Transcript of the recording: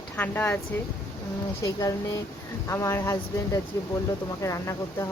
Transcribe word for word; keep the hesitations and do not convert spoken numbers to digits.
ঠান্ডা আছে, সেই কারণে আমার হাজব্যান্ড আজকে বললো তোমাকে রান্না করতে হবে।